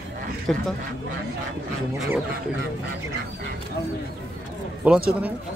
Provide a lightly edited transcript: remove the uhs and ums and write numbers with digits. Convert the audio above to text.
Kirtan. 110 so'rab turibdi ekan. Bular nechadan ekan?